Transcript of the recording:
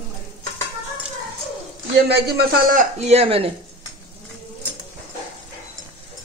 ये मैगी मसाला लिया है मैंने।